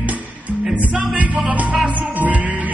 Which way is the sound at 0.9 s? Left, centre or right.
Centre.